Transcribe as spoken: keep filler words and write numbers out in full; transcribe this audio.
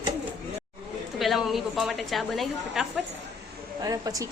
તો પહેલાં mummy papa માટે ચા બનાવી દઉં ફટાફટ અને પછી.